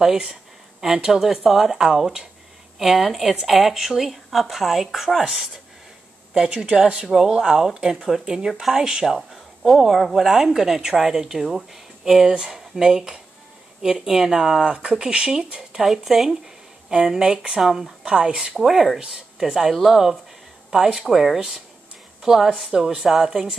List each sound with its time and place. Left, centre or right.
0.0 s speech: centre
14.7 s speech: centre
18.6 s speech: centre